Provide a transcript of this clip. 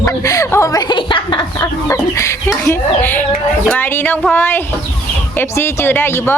โอ้ เป็นหยัง สบายดีน้องพลอย FC จื่อได้อยู่บ่